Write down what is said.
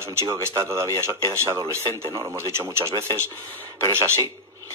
Es un chico que está todavía, es adolescente, ¿no? Lo hemos dicho muchas veces, pero es así.